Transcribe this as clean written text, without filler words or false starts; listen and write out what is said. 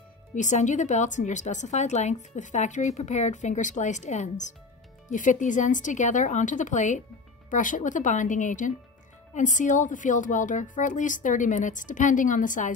We send you the belts in your specified length with factory-prepared finger-spliced ends. You fit these ends together onto the plate, brush it with a bonding agent, and seal the field welder for at least 30 minutes, depending on the size.